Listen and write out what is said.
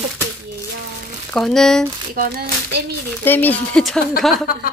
코백이에요. 이거는 때밀이고요. 때밀이 장갑.